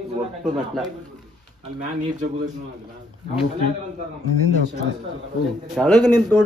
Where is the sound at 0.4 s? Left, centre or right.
Centre.